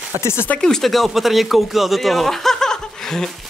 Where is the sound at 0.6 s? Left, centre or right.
Centre.